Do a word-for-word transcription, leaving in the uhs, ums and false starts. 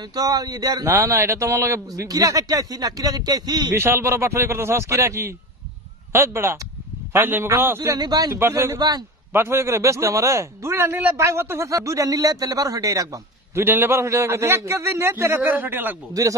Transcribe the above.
তো এটার না না, এটা তোমার লগে কিরা কাটতে আইছি না, কিরা কাটতে আইছি। বিশাল বড় বাটপারি করতেছস, কিরা কি? হেই বেড়া, ফাইজলামি করস। দুইটা নিবান, দুইটা নিবান। বাটপারি করে বেচতে আমারে। দুইটা নিলে ভাই অত ফেসা, দুইটা নিলে তাহলে বারোশো টাকা রাখবাম। দুইটা নিলে বারোশো টাকা। এক কেজি নিয়ে তেরো তেরোশো টাকা লাগবো। দুইটা।